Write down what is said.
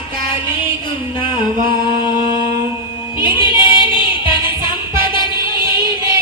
కలిగున్నావా? మితిలేని తన సంపదని.